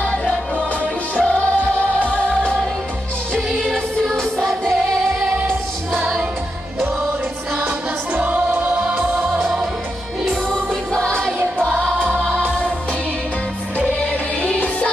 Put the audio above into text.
Дорогой душой, шчырасцю сардэчнай дорыць нам настрой, любы твае паркі, скверы і.